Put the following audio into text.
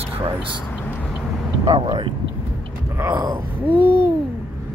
Christ. All right. Oh, woo.